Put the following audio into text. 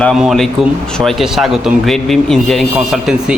আসসালামু আলাইকুম, সবাইকে স্বাগতম great beam engineering consultancy.